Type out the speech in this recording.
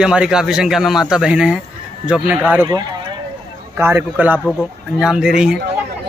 हमारी काफ़ी संख्या में माता बहनें हैं जो अपने कार्य को कलापों को अंजाम दे रही हैं।